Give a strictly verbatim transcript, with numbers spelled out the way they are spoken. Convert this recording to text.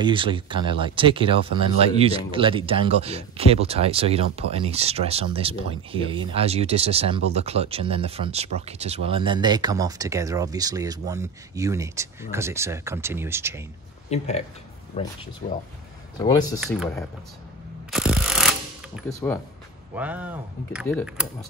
I usually kind of like take it off and then let Just let it dangle. you let it dangle, Yeah. cable tight, so you don't put any stress on this point here. Yeah, yep. You know, as you disassemble the clutch and then the front sprocket as well, and then they come off together obviously as one unit because it's a continuous chain. Impact wrench as well. So well, let's just see what happens. Well, guess what? Wow. I think it did it. That must